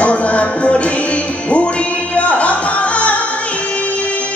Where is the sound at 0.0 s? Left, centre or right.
Left.